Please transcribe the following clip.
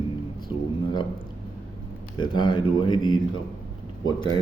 สูงนะครับ แต่ถ้าให้ดูให้ดีนะครับปวดใจ